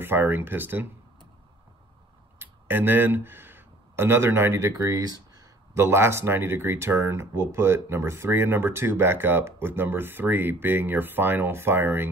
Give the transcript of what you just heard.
Firing piston. And then another 90 degrees. The last 90-degree turn will put number 3 and number 2 back up, with number 3 being your final firing.